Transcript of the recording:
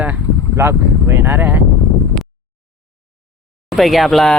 Blog होणार आहे. पैकी आपला.